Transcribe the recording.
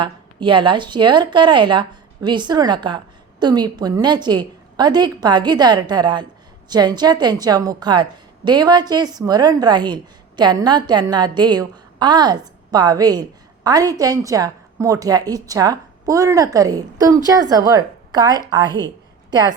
याला शेअर करायला विसरू नका. तुम्ही पुण्याचे अधिक भागीदार ठराल. ज्यांच्या त्यांच्या मुखात देवाचे स्मरण राहील त्यांना त्यांना देव आज पावेल आणि त्यांच्या मोठ्या इच्छा पूर्ण करेल. तुमच्याजवळ काय आहे त्या.